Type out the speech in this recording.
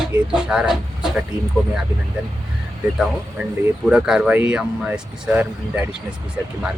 ये तुषार एंड उसका टीम को मैं अभिनंदन देता हूँ। एंड ये पूरा कार्रवाई हम SP sir and additional SP sir के मार्ग।